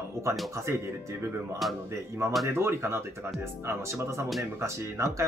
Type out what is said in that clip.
お金を稼いでいるっていう部分もあるので、今まで通りかなといった感じです。柴田さんもね、昔何回